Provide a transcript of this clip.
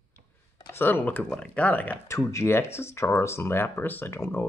So look at what I got. I got two GXs, Tauros and Lapras. I don't know